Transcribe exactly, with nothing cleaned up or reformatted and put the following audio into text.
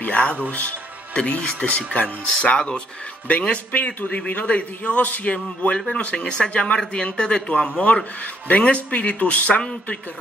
Tristes y cansados. Ven, Espíritu Divino de Dios, y envuélvenos en esa llama ardiente de tu amor. Ven, Espíritu Santo, y que